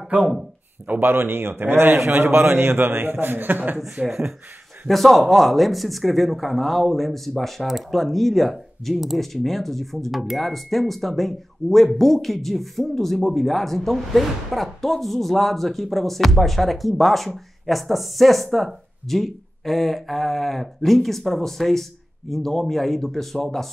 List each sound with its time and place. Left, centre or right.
1.0 s a man's voice: right
4.0 s speech: centre
4.8 s speech: centre